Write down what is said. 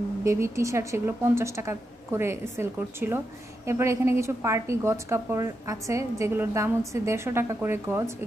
Baby T shirt, সেগুলো 50 টাকা করে সেল করছিল। এরপর এখানে কিছু পার্টি গজ কাপড় আছে, যেগুলোর দাম হচ্ছে 150 টাকা করে গজ।